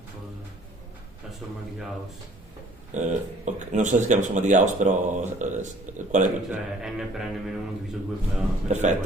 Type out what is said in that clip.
Cosa? La somma di Gauss. Ok, non so se si chiama somma di Gauss, però qual è? Cioè n per n meno 1 diviso 2 per Perfetto.